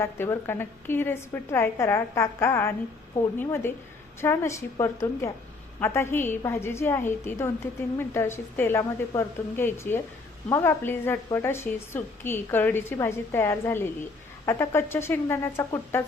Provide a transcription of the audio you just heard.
लागते बरं का. नक्की ही रेसिपी ट्राय करा. टाका आणि फोडणीमध्ये छान अशी परतून घ्या. आता ही भाजी जी आहे ती 2 ते 3 मिनटं अशीच तेलामध्ये परतून घ्यायची आहे. मग आपली झटपट अशी सुकी करडीची भाजी तयार झालेली आहे. आता कच्च्या शेंगदाण्याचा कुट्टा.